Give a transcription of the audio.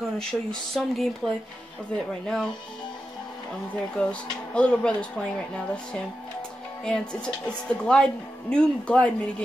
Going to show you some gameplay of it right now. There it goes. My little brother's playing right now. That's him. And it's the new Glide minigame.